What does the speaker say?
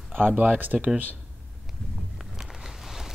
iBlack stickers.